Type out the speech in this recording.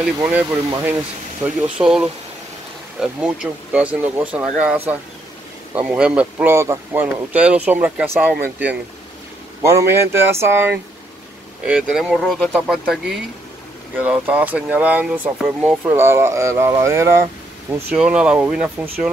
Y poner, pero imagínense, estoy yo solo, es mucho, estoy haciendo cosas en la casa, la mujer me explota. Bueno, ustedes los hombres casados me entienden. Bueno, mi gente, ya saben, tenemos roto esta parte aquí, que lo estaba señalando, se fue el mofle, la ladera funciona, la bobina funciona.